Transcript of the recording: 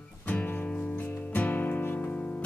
(no speech)